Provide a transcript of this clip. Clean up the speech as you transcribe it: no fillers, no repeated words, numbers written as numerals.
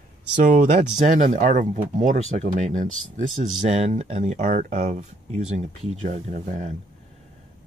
So that's Zen and the art of motorcycle maintenance. This is Zen and the art of using a pee jug in a van.